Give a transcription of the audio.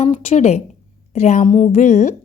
Today. Ramu will.